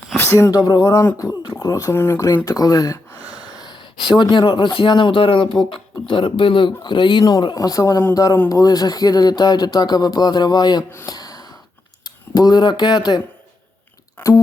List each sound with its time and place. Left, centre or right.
0.2 s speech: left
1.9 s speech: left
2.2 s a sound: left
4.1 s a man's voice: left
11.0 s a sound: left
12.0 s speech: left
14.2 s speech: left